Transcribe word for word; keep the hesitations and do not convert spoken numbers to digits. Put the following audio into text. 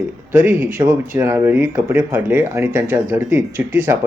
तरीही शवविच्छेदनावेळी कपडे फाडले आणि त्यांच्या झडतीत चिठ्ठी सापडली.